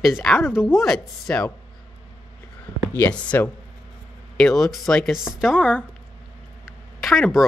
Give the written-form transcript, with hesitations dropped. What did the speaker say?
Is out of the woods, so yes, so it looks like a star kind of broke.